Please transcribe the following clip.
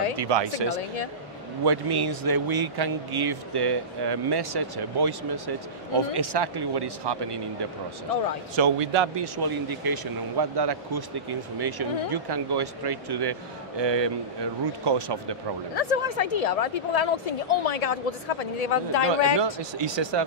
Devices. Signaling, yeah. What means that we can give the message, a voice message of exactly what is happening in the process. All right. So with that visual indication and what that acoustic information, you can go straight to the root cause of the problem. That's a wise idea, right? People are not thinking, oh my God, what is happening? They have a direct... No, it's